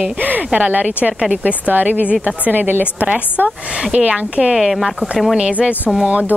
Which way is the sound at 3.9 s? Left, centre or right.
Right.